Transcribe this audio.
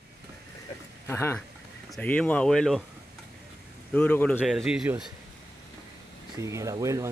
Ajá, seguimos, abuelo. Duro con los ejercicios. Sigue el abuelo.